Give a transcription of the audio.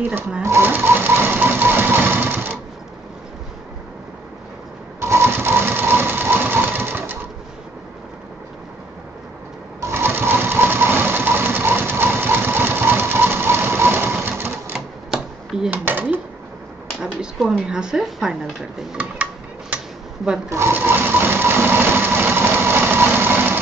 रखना है थोड़ा। ये हमारी, अब इसको हम यहाँ से फाइनल कर देंगे, बंद कर देंगे।